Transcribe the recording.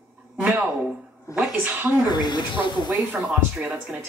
No. What is Hungary, which broke away from Austria? That's going to